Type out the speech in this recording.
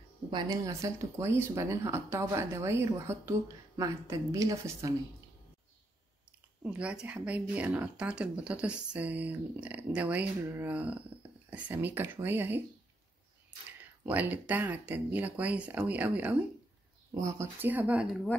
وبعدين غسلته كويس، وبعدين هقطعه بقى دواير واحطه مع التتبيله في الصينية. دلوقتي حبايبي أنا قطعت البطاطس دواير سميكة شوية اهي، وقلبتها على التتبيله كويس قوي قوي قوي، وهغطيها بقى دلوقتي.